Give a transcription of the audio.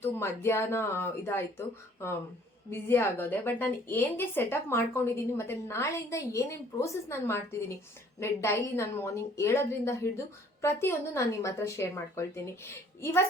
ಮಧ್ಯಾಹ್ನ ಇದಾಯಿತು, ಬ್ಯುಸಿ ಆಗೋದೆ. ಬಟ್ ನಾನು ಏನ್ಗೆ ಸೆಟಪ್ ಮಾಡ್ಕೊಂಡಿದ್ದೀನಿ ಮತ್ತು ನಾಳೆಯಿಂದ ಏನೇನು ಪ್ರೋಸೆಸ್ ನಾನು ಮಾಡ್ತಿದ್ದೀನಿ, ಡೈಲಿ ನಾನು ಮಾರ್ನಿಂಗ್ ಏಳೋದ್ರಿಂದ ಹಿಡಿದು ಪ್ರತಿಯೊಂದು ನಾನು ನಿಮ್ಮ ಹತ್ರ ಶೇರ್ ಮಾಡ್ಕೊಳ್ತೀನಿ. ಇವತ್ತು.